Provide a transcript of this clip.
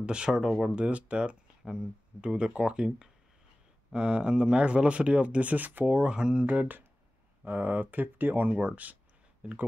The shirt over this, that, and do the cocking. And the max velocity of this is 450 onwards. It